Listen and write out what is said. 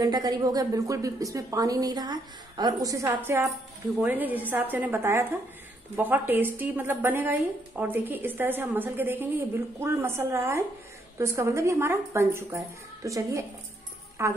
घंटा करीब हो गया, बिल्कुल भी इसमें पानी नहीं रहा है। और उस हिसाब से आप भिगोएंगे जिस हिसाब से हमने बताया था, तो बहुत टेस्टी मतलब बनेगा ये। और देखिए इस तरह से हम मसल के देखेंगे, ये बिल्कुल मसल रहा है, तो इसका मतलब ये हमारा बन चुका है। तो चलिए आगे।